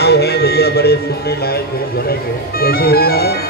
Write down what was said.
है भैया, बड़े सुनने लायक है, ध्वनि के। कैसे भैया?